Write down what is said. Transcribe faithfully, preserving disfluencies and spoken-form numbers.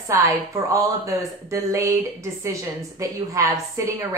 Aside for all of those delayed decisions that you have sitting around.